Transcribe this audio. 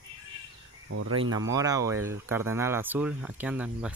O Reina Mora o el Cardenal Azul. Aquí andan.